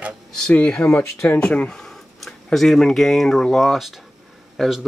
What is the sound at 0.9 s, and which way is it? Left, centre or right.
Speech, left.